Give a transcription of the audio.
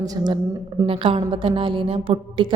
ശങ്കറിനെ കാണുമ്പോൾ തന്നെ അലീന പൊട്ടി.